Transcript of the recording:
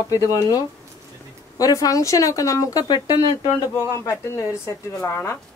ഇത് വന്നു. ഒരു ഫംഗ്ഷനൊക്കെ നമുക്ക് പെട്ടെന്ന് ഇട്ടുകൊണ്ട് പോകാൻ പറ്റുന്ന ഒരു സെറ്റുകളാണ്.